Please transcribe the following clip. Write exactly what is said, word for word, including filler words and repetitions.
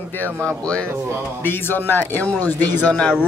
There, my boy. These are not emeralds. These are not.